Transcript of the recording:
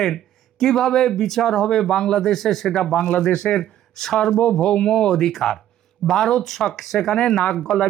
কিভাবে বিচার হবে বাংলাদেশে সেটা বাংলাদেশের সার্বভৌম অধিকার, ভারত সেখানে নাক গলাবে।